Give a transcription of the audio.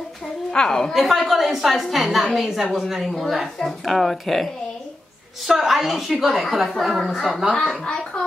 Oh. If I got it in size 10, that means there wasn't any more left. Oh, okay. So I literally got it because I thought everyone would start laughing.